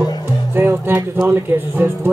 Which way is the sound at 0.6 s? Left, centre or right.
Right.